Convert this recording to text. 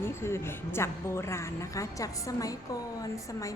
นี่คือจักรโบราณนะคะ จากสมัยก่อนสมัย